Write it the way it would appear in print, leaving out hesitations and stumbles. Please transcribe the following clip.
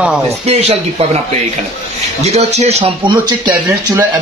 Special gift পাবেন আপনি এখানে, যেটা হচ্ছে সম্পূর্ণ হচ্ছে ক্যাবিনেট চুলা।